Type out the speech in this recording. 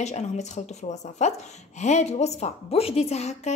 انهم يتخلطوا في الوصفات. هاد الوصفة بوحديتها هكا.